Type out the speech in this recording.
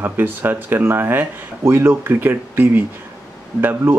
यहाँ पे सर्च करना है willow cricket TV,